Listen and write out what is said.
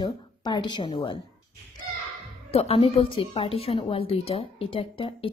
Partition ওয়াল। তো আমি বলছি পার্টিশন ওয়াল দুইটা, এটা একটা।